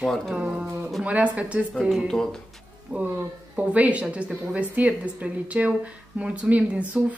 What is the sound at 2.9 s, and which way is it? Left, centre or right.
A woman's voice, right.